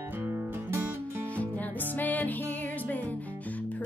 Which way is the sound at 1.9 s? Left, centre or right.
Left.